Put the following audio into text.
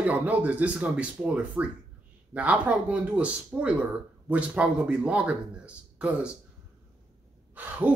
Y'all know this. This is going to be spoiler free. Now, I'm probably going to do a spoiler, which is probably going to be longer than this, because,